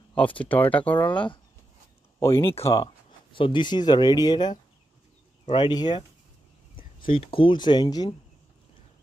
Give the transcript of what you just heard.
Of the Toyota Corolla or any car. So this is the radiator right here. So it cools the engine.